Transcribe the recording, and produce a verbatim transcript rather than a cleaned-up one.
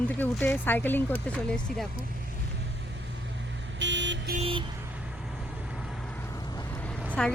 থেকে উঠে সাইকেলিং করতে চলে এসেছি, দেখো।